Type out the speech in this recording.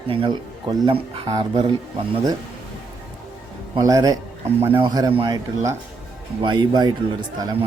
ഞങ്ങൾ കൊല്ലം ഹാർബറിൽ വന്നത്. വളരെ മനോഹരമായിട്ടുള്ള വൈബായിട്ടുള്ളൊരു സ്ഥലമാണ്.